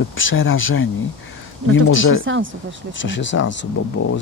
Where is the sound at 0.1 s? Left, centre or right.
Left.